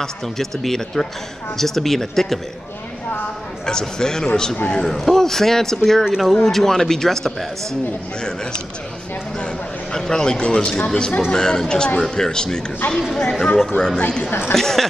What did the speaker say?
Costume just to be in the thick of it. As a fan or a superhero? Well, fan, superhero, you know, who would you want to be dressed up as? Ooh, man, that's a tough one, man. I'd probably go as the Invisible Man and just wear a pair of sneakers and walk around naked.